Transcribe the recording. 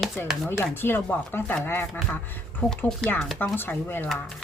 เจอเนอะอย่างที่เราบอกตั้งแต่แรกนะคะ ทุกๆอย่างต้องใช้เวลา